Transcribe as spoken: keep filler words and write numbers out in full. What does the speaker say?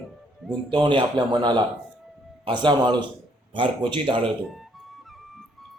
गुंतवणे आपल्या मनाला, असा माणूस फार क्वचित आढळतो.